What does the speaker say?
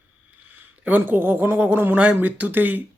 এবং কখনো কখনো মনে হয় মৃত্যুতেই।